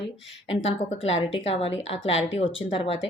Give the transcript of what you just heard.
And తనకు ఒక clarity కావాలి. ఆ క్లారిటీ వచ్చిన తర్వాతే.